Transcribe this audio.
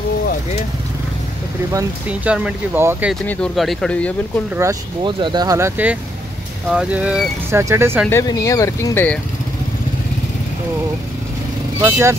वो आगे तकरीबन 3-4 मिनट की वॉक है, इतनी दूर गाड़ी खड़ी हुई है, बिल्कुल रश बहुत ज़्यादा है। हालांकि आज सैटरडे संडे भी नहीं है, वर्किंग डे है। तो बस यार।